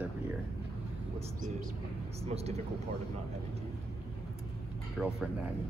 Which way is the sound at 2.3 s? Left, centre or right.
Centre.